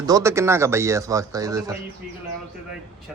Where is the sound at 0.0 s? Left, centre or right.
Centre.